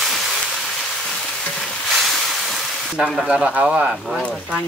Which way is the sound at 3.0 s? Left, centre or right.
Centre.